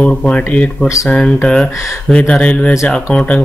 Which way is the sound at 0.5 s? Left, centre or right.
Left.